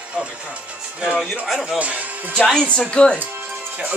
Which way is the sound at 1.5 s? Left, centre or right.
Centre.